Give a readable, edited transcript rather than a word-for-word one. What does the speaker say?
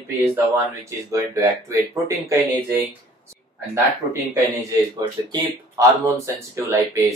Is the one which is going to activate protein kinase A, and that protein kinase A is going to keep hormone sensitive lipase.